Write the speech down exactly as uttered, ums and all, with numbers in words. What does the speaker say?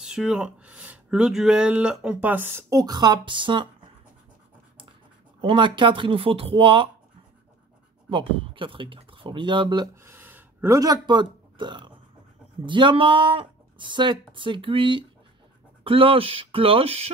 Sur le duel, on passe au craps. On a quatre, il nous faut trois. Bon, quatre et quatre, formidable. Le jackpot. Diamant, sept, c'est cuit. Cloche, cloche.